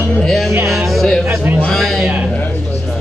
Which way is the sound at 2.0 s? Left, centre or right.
Right.